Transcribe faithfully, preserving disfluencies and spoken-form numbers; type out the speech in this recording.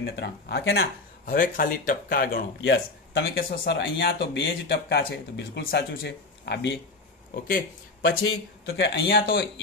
ત્રણ. હા કે ના? હવે ખાલી ટપકા ગણો. યસ, તમે કહેશો સર અહીંયા તો બે જ ટપકા છે, તો બિલકુલ સાચું છે, આ બે. ઓકે, પછી તો કે અહીંયા તો.